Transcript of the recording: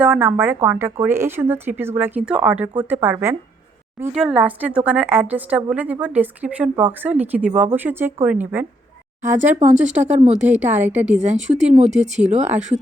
দেওয়া নাম্বারে কন্ট্যাক্ট করে এই সুন্দর থ্রি পিসগুলো কিন্তু অর্ডার করতে পারবেন। ভিডিওর লাস্টের দোকানের অ্যাড্রেসটা বলে দিব, ডেসক্রিপশন বক্সেও লিখে দিব, অবশ্যই চেক করে নেবেন। 1050 টাকার মধ্যে এটা আরেকটা ডিজাইন সুতির মধ্যে ছিল, আর।